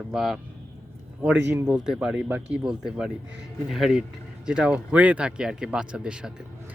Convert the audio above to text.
বা অরিজিন বলতে পারি বা কি বলতে পারি, ইনহেরিট, যেটা হয়ে থাকে আর কি বাচ্চাদের সাথে।